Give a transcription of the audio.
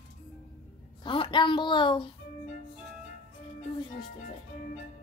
Comment down below. Who is more stupid?